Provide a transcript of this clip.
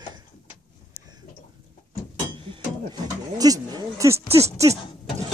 Just.